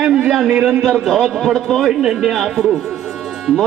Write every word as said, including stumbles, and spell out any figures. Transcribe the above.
એમ જ્યાં નિરંતર ધોધ પડતો હોય ને ત્યાં આપણું.